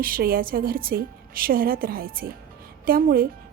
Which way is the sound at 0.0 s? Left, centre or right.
Right.